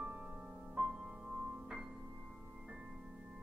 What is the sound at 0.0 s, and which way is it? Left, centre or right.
Music, right.